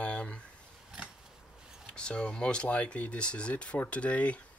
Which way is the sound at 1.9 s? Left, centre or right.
Centre.